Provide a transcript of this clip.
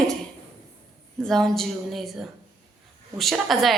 जाऊन जेवून यायचं. उशिरा का जाय.